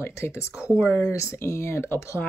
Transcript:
Like take this course and apply.